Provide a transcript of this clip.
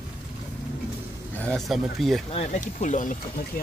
Yeah, that's how I pay. Alright, make it pull down. Make it.